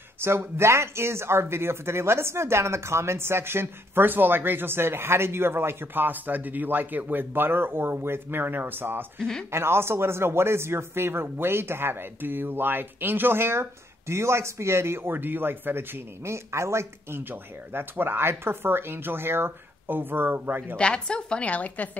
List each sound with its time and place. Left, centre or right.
0.2 s speech: right
9.2 s speech: centre
9.5 s speech: right
16.3 s speech: right
17.2 s speech: right
20.7 s a woman's voice: centre